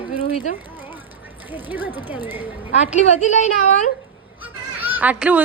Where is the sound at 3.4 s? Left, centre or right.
Left.